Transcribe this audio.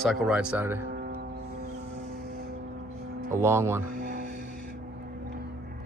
Cycle ride Saturday. A long one.